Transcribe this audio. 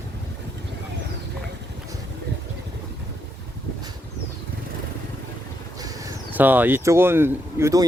자, 이쪽은 유동.